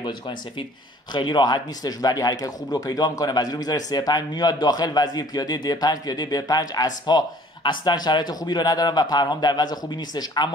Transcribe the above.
بازیکن سفید خیلی راحت نیستش، ولی حرکت خوب رو پیدا می‌کنه. وزیر رو می‌ذاره C5، میاد داخل وزیر، پیاده D5، پیاده B5، اسب‌ها اصلا شرایط خوبی رو ندارن و پرهام در وضع خوبی نیستش. اما.